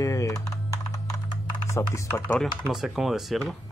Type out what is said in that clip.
Satisfactorio, no sé cómo decirlo.